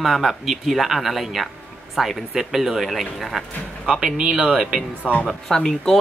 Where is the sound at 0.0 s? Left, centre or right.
Centre.